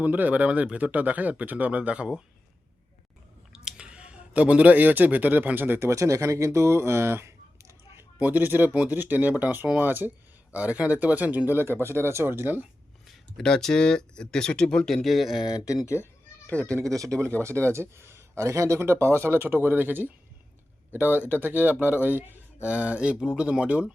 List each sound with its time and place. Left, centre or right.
0.0 s speech: right
3.5 s speech: centre; by 5.8 s right
5.8 s speech: right
8.2 s speech: right
10.5 s speech: right
13.1 s speech: centre
15.5 s speech: left
16.6 s speech: centre
17.1 s speech: left
17.4 s speech: right